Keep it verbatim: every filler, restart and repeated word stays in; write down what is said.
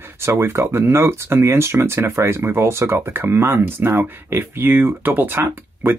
So we've got the notes and the instruments in a phrase, and we've also got the commands. Now, if you double tap with